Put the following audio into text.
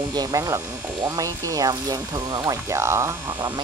Gian bán lận của mấy cái gian thương ở ngoài chợ hoặc là mấy.